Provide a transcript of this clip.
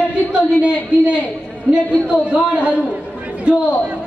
नेतृत्व दिने नेतृत्व गणहरू जो।